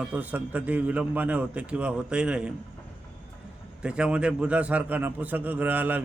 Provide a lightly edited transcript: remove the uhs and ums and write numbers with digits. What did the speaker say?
होतो, संतती विलंबाने होते किंवा होतही नाही. त्याच्यामध्ये बुधासारखा नपुसक ग्रहाला.